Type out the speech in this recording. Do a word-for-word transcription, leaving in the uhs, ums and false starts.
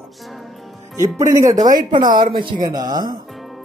இப்படி நீங்கள் டிவைட் பண்ண ஆரம்பிச்சீங்கன்னா.